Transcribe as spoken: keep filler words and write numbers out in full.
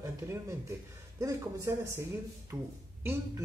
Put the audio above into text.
Anteriormente, debes comenzar a seguir tu intuición.